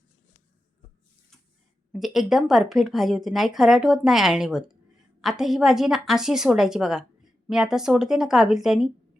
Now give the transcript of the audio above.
म्हणजे एकदम परफेक्ट भाजी होती, नाही खरट होत नाही आळणी होत. आता ही भाजी ना अशी सोडायची बघा, मी आता सोडते ना काबिल त्यांनी.